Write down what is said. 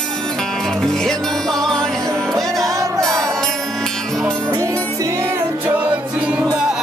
In the morning when I rise, bring a tear of joy to my